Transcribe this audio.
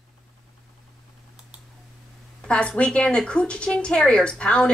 Past weekend, the Couchiching Terriers pounded